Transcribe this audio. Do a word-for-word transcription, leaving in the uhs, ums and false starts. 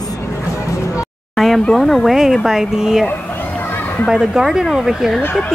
I am blown away by the by the garden over here. Look at